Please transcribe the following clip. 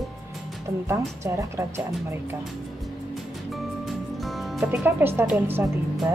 tentang sejarah kerajaan mereka. Ketika pesta dansa tiba,